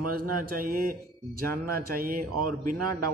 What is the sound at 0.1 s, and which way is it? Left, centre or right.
Speech, right.